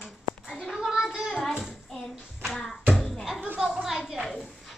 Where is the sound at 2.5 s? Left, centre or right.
Centre.